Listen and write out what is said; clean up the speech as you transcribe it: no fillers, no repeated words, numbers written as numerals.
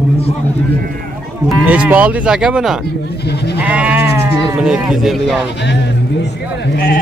Nechi pul oldingiz aka buni? 1 250 oldim.